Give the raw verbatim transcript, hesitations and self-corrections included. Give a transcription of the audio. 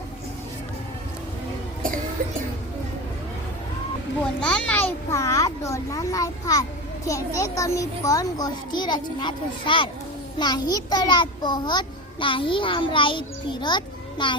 बोलणार नाही फार, डोलणार नाही फार, खेळते कमी पण गोष्टी रचण्यात हुशार. नाही तळ्यात पोहत, नाही आमराईत फिरत, नाही.